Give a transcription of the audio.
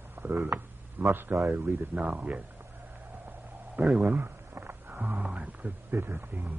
Must I read it now? Yes. Very well. Oh, it's a bitter thing.